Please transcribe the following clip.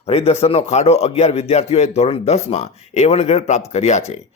હરિદર્શનનો ખાડો 11 વિદ્યાર્થીઓએ ધોરણ 10માં A1 grade પ્રાપ્ત કર્યા છે.